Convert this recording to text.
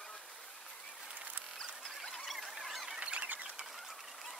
(no speech)